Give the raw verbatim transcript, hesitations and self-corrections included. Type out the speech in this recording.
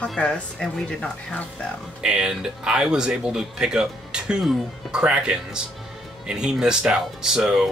Alpacas, and we did not have them. And I was able to pick up two Krakens, and he missed out. So.